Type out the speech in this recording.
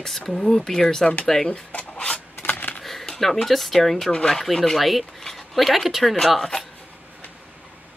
Spoopy or something. Not me just staring directly into light. Like, I could turn it off.